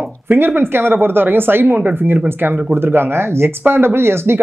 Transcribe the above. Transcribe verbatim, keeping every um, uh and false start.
Finger print ஸ்கேனரை பொறுத்த வரைக்கும் side mounted finger print scanner கொடுத்துருக்காங்க. Expandable S D.